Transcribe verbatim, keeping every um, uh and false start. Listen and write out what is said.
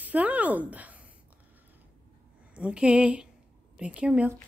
Sound. Okay. Drink your milk.